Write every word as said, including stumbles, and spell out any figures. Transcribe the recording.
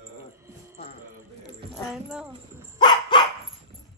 I know.